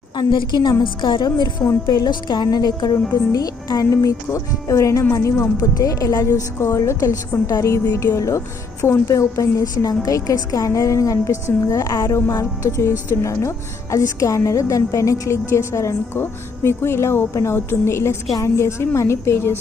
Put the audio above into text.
అందరికీ నమస్కారం. మీరు ఫోన్పేలో స్కానర్ ఎక్కడ ఉంటుంది అండ్ మీకు ఎవరైనా మనీ పంపితే ఎలా చూసుకోవాలో తెలుసుకుంటారు ఈ వీడియోలో. ఫోన్పే ఓపెన్ చేసినాక ఇక్కడ స్కానర్ అని కనిపిస్తుంది కదా, యారో మార్క్తో చూపిస్తున్నాను, అది స్కానర్. దానిపైన క్లిక్ చేశారనుకో మీకు ఇలా ఓపెన్ అవుతుంది. ఇలా స్కాన్ చేసి మనీ పే.